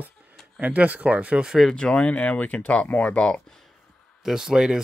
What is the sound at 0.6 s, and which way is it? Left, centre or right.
Speech, right.